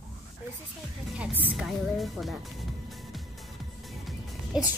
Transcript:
This is my pet cat, Skylar. Hold up. It's